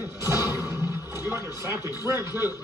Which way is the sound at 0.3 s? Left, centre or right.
Right.